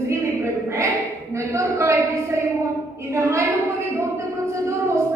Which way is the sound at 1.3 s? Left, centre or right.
Right.